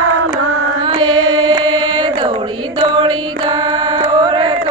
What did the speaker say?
धोली धोली गा और।